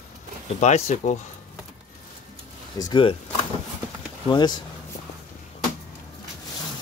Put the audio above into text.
The bicycle is good. You want this?